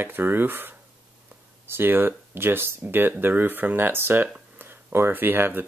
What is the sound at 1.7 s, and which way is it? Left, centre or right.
Speech, right.